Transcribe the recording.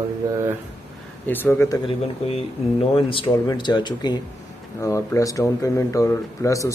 और इस वक्त तकरीबन कोई 9 इंस्टॉलमेंट जा चुकी हैं और plus down payment और प्लस।